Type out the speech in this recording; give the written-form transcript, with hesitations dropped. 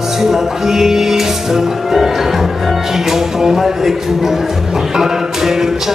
Sur la piste, qui entend malgré tout, malgré le.